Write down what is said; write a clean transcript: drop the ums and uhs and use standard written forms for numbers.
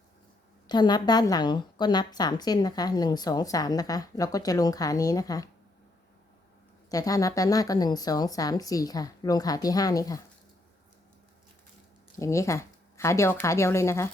ถ้านับด้านหลังก็นับ3เส้นนะคะ1 2 3นะคะเราก็จะลงขานี้นะคะ แต่ถ้านับด้านหน้าก็1 2 3 4ค่ะ ลงขาที่5นี้ค่ะ อย่างนี้ค่ะ ขาเดียวขาเดียวเลยนะคะ